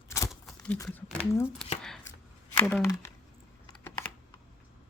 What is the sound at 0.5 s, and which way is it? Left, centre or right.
Speech, centre.